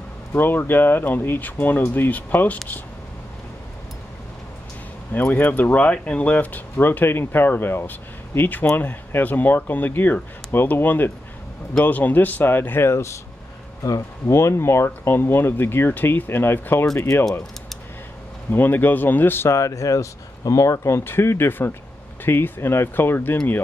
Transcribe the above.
Roller guide on each one of these posts. Now we have the right and left rotating power valves. Each one has a mark on the gear. Well, the one that goes on this side has one mark on one of the gear teeth, and I've colored it yellow. The one that goes on this side has a mark on two different teeth, and I've colored them yellow.